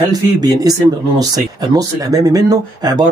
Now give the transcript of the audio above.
الخلفي بينقسم لنصين، النص الامامي منه عبارة.